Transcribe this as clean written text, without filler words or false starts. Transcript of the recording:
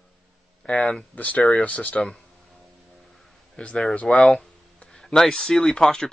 And the stereo system is there as well. Nice Sealy Posturepedic.